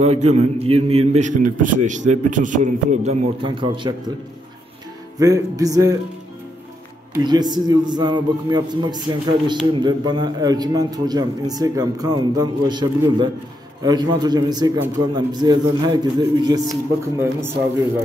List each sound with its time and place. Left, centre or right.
0.0 s a man's voice: right
5.2 s a man's voice: centre
7.2 s a man's voice: centre